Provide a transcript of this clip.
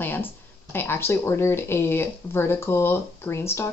Plants. I actually ordered a vertical GreenStalk